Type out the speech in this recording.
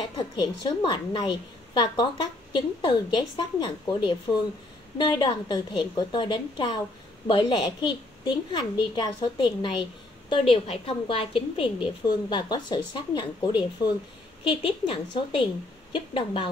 Thực hiện sứ mệnh này và có các chứng từ giấy xác nhận của địa phương nơi đoàn từ thiện của tôi đến trao. Bởi lẽ khi tiến hành đi trao số tiền này, tôi đều phải thông qua chính quyền địa phương và có sự xác nhận của địa phương khi tiếp nhận số tiền giúp đồng bào.